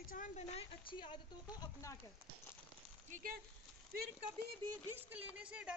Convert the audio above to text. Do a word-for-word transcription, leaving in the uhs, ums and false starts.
पहचान बनाएं अच्छी आदतों को अपना कर, ठीक है। फिर कभी भी रिस्क लेने से डर।